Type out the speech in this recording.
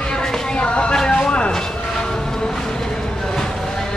Oh, karyawan.